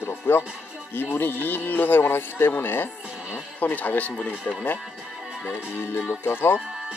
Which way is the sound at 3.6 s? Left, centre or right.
Left.